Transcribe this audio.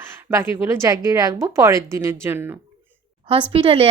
বাকিগুলো জাগিয়ে রাখবো পরের দিনের জন্য। হসপিটালে।